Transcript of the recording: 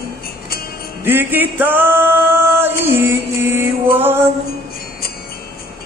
Di kita iiwan.